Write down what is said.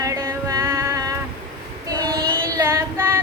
તિલક.